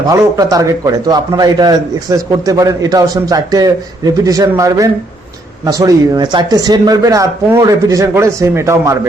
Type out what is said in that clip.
ভালো একটা টার্গেট করে। তো আপনারা এটা এক্সারসাইজ করতে পারেন। এটাও সেম 4টে রেপিটেশন মারবেন, না সরি 4টে সেট মারবেন আর 15 রেপিটেশন করে সেম এটাও মারবেন।